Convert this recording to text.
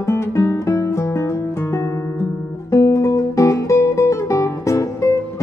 (no speech)